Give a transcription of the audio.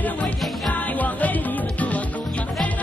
Iwanga tiri.